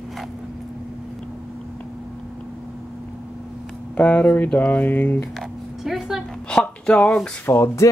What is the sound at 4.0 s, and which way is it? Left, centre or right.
Speech, left.